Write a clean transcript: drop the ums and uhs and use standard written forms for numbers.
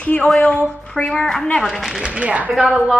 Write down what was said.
Tea oil creamer. I'm never gonna eat it. Yeah. I got a lot.